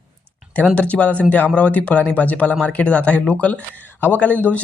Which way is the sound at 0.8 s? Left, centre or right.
Left.